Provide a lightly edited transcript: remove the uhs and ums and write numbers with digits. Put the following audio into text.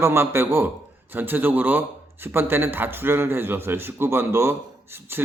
8번만 빼고 전체적으로 10번대는 다 출연을 해주었어요. 19번도,